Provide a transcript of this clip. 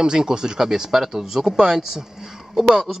Temos encosto de cabeça para todos os ocupantes. Os